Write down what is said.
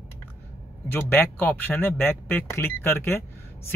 जो बैक का ऑप्शन है, बैक पे क्लिक करके।